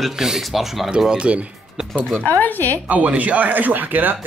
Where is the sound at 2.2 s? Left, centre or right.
Left.